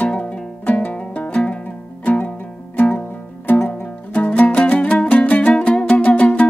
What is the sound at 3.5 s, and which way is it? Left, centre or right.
Music, left.